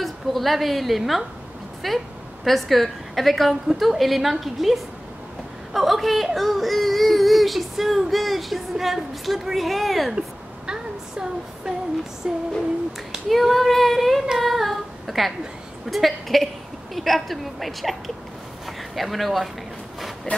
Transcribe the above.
Pour laver les mains, vite fait, parce que avec un couteau et les mains qui glissent. Oh, okay. Ooh, ooh, ooh, she's so good. She doesn't have slippery hands. I'm so fancy. You already know. Okay. Okay. You have to move my jacket. Yeah, I'm gonna go wash my hands.